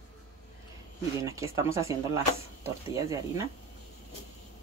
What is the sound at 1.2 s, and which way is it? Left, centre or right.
Speech, centre.